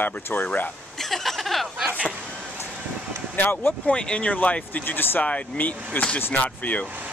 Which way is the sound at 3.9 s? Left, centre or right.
Centre.